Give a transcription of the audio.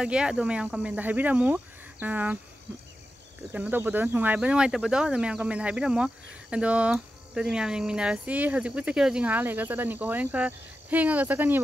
ꯑꯗꯣ ꯃꯌꯥꯝ ꯀꯃꯦꯟꯗ ꯍꯥꯏꯕꯤꯔꯝꯃꯨ꯫ ꯀꯩꯅꯣ ꯇꯧꯕꯗꯣ, ꯅꯨꯡꯉꯥꯏꯕ ꯅꯨꯡꯉꯥꯏꯇꯕꯗꯣ ꯑꯗꯣ ꯃꯌꯥꯝ ꯀꯃꯦꯟꯗ ꯍꯥꯏꯕꯤꯔꯝꯃꯣ꯫ ꯑꯗꯣ ꯑꯗꯨꯗꯤ ꯃꯌꯥꯝ ꯌꯦꯡꯃꯤꯟꯅꯔꯁꯤ꯫ ꯍꯧꯖꯤꯛꯄꯨ ꯆꯠꯈꯤꯔꯣ, ꯍꯧꯖꯤꯛ ꯉꯥꯏꯍꯥꯛ ꯂꯩꯔꯒ ꯆꯠꯂꯅꯤꯀꯣ꯫ ꯍꯣꯔꯦꯟ ꯈꯔ ꯊꯦꯡꯉꯒ ꯆꯠꯀꯅꯤꯕ꯫